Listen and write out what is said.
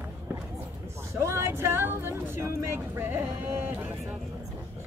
So I tell them to make ready.